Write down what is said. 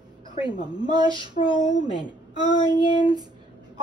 Cream of mushroom and onions.